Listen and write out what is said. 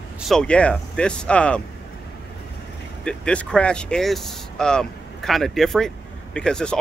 So yeah, this crash is kind of different because it's